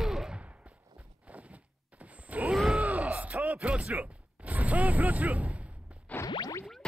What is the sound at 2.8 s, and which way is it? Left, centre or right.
Bellow, right.